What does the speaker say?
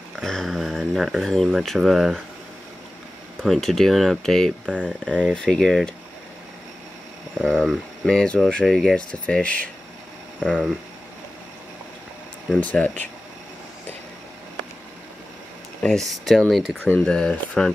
Not really much of a point to do an update, but I figured may as well show you guys the fish and such. I still need to clean the front.